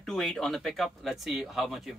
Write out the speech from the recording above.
2.8 on the pickup. Let's see how much if